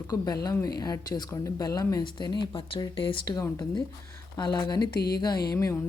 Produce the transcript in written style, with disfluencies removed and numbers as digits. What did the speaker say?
బెల్లం యాడ్ చేసుకోండి. బెల్లం వేస్తేనే ఈ పచ్చడి టేస్ట్గా ఉంటుంది. అలాగని తీయగా ఏమీ ఉండదు.